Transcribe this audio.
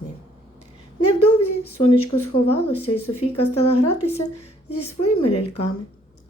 Невдовзі сонечко сховалося, і Софійка стала гратися зі своїми ляльками.